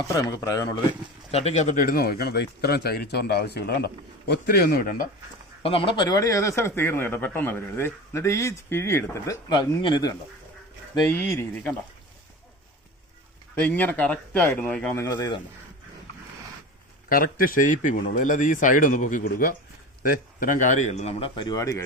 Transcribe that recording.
മാത്രമേ നമുക്ക് പ്രയോജനമുള്ളത്. ചട്ടിക്കകത്തോട്ട് ഇടുന്ന് നോക്കണം. ദേ ഇത്രയും ചകിരിച്ചോറിന്റെ ആവശ്യമില്ല കണ്ടോ, ഒത്തിരി ഒന്നും ഇടണ്ട. അപ്പോൾ നമ്മുടെ പരിപാടി ഏകദേശം തീർന്നു കേട്ടോ, പെട്ടെന്ന് പരിപാടി. ദേ, എന്നിട്ട് ഈ കിഴി എടുത്തിട്ട് ദാ ഇങ്ങനെ ഇത് കണ്ടോ, ദേ ഈ രീതി കണ്ടോ, ദേ ഇങ്ങനെ കറക്റ്റായിട്ട് നോക്കണം നിങ്ങൾ. ഇത് കണ്ടോ, കറക്റ്റ് ഷേപ്പ് വീണുള്ളൂ. അല്ലാതെ ഈ സൈഡ് ഒന്ന് പൊക്കി കൊടുക്കുക. ദേ ഇത്തരം കാര്യങ്ങളുള്ളൂ, നമ്മുടെ പരിപാടി കഴിഞ്ഞു.